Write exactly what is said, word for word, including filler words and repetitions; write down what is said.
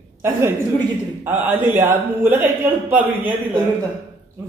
ഇത് കുടിക്കത്തില്ല. അല്ലില്ല, ആ മൂല കഴിക്കാൻ എളുപ്പാ, വിഴുങ്ങിയാതില്ല.